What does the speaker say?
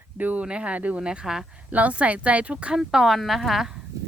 ดูนะคะดูนะคะ เราใส่ใจทุกขั้นตอนนะคะ